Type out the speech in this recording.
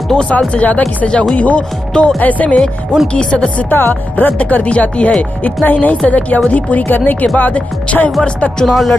2 साल से ज्यादा की सजा हुई हो तो ऐसे में उनकी सदस्यता रद्द कर दी जाती है। इतना ही नहीं, सजा की अवधि पूरी करने के बाद 6 वर्ष तक चुनाव लड़।